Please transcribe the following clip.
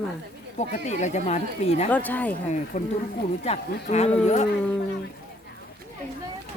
ปกติเราจะมาทุกปีนะ ก็ใช่ค่ะ เออคนตุรกูรู้จักลูกค้าเราเยอะ อืม